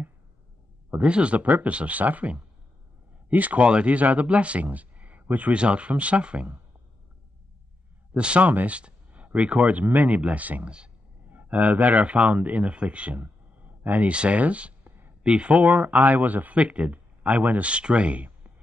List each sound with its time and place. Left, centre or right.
0.9 s speech: right
8.1 s speech: right
14.9 s a sound: right
15.2 s speech: right